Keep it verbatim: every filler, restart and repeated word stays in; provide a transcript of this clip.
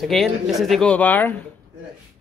Again, this is the gold bar.